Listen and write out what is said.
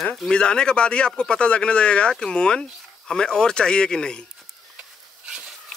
मिलाने के बाद ही आपको पता लगने लगेगा कि मोवन हमें और चाहिए कि नहीं।